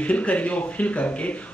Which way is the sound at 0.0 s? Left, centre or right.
Left.